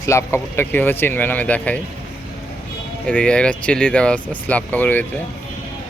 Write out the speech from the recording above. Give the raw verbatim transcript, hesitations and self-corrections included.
Slab কাপড়টা কীভাবে চিনবেন আমি দেখাই। এদিকে একটা চিলি দেওয়া আছে স্ল্যাব কাপড়ের ভিতরে।